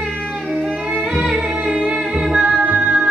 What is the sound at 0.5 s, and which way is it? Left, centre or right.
Music, centre.